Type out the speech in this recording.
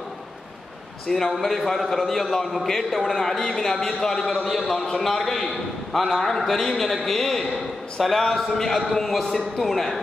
சையதுனா Umar Farooq ரலியல்லாஹு அன்ஹு கேட்டவுடன் அலி பின் அபி தாலிப் ரலியல்லாஹு அன்ஹு சொன்னார்கள், நான் தெரியும் எனக்கு, சலாசுமிஅத்தும் வசித்தூன.